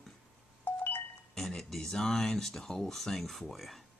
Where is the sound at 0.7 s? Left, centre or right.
Left.